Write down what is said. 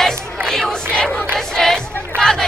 I uśmiechu też cześć. Padaj.